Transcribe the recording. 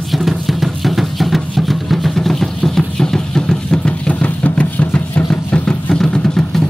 (no speech)